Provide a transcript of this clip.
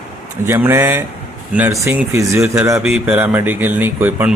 જેમણે nursing, physiotherapy, પેરામેડિકલની કોઈપણ.